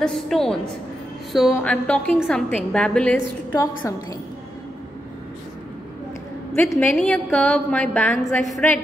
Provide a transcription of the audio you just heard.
The stones. So I'm talking something. Babble is to talk something. With many a curve my bangs I fret.